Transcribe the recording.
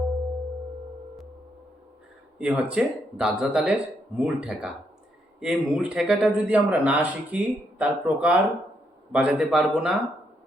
এ হচ্ছে দাদরা তালের মূল ঠেকা। এই মূল ঠেকাটা যদি আমরা না শিখি তার প্রকার বাজাতে পারবো না।